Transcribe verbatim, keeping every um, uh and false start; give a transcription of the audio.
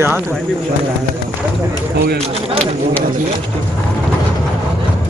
हो गया।